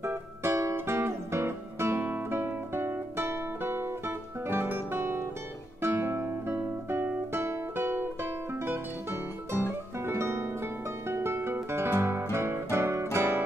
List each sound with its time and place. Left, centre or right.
0.0 s music: right
5.8 s guitar: right
9.9 s music: right